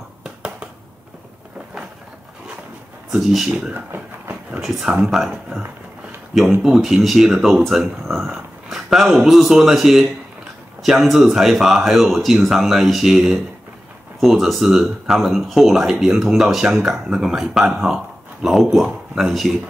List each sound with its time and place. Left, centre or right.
0.2 s a sound: centre
3.2 s speech: centre
3.4 s speech: centre
3.7 s a sound: right
4.8 s speech: centre
6.6 s speech: centre